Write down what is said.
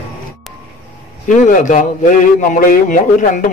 ഇനി നമ്മൾ ഈ ഒരു രണ്ട്